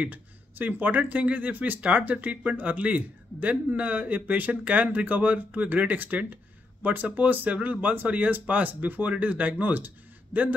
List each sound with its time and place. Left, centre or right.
0.0 s speech: right